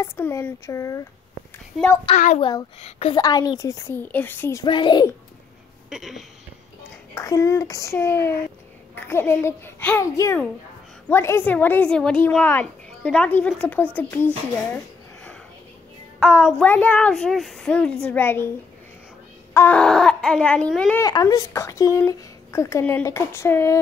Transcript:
Ask the manager. No, I will, because I need to see if she's ready. Cooking in the kitchen. Cooking in the... Hey, you! What is it? What is it? What do you want? You're not even supposed to be here. When your food is ready? And any minute, I'm just cooking in the kitchen.